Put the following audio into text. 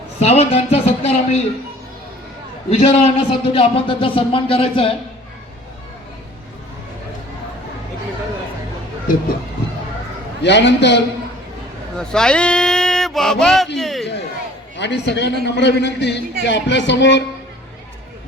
सावंत यांचा सत्कार आम्ही विजयराव यांना सांगतो की आपण त्यांचा सन्मान करायचा आहे. यानंतर साई बाबा की जय. आणि सगळ्यांना नम्र विनंती की आपल्या समोर.